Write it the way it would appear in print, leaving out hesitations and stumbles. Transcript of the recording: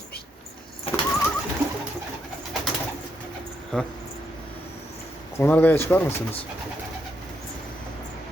Ha? Konarga'ya çıkar mısınız?